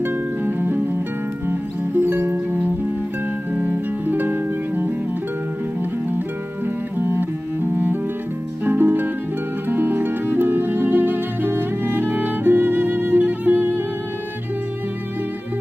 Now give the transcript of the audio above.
(no speech)